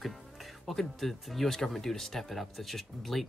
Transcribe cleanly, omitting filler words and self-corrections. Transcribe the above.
What could the U.S. government do to step it up? That's just blatant.